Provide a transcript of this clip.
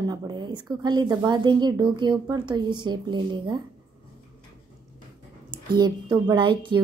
करना पड़ेगा। इसको खाली दबा देंगे डो के ऊपर तो ये शेप ले लेगा। ये तो बड़ा ही क्यूट।